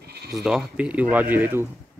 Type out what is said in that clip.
Os Dorp e o lado direito.